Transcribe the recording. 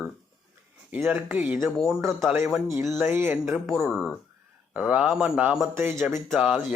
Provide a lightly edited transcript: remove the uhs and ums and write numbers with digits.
இதற்கு இது போன்ற தலைவன் இல்லை என்று பொருள். ராம நாமத்தை ஜபித்தால்.